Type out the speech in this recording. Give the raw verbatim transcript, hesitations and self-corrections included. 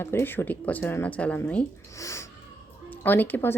করি সঠিক প্রচারণা চালানোই। অনেকে।